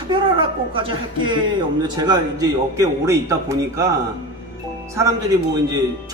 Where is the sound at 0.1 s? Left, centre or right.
Centre.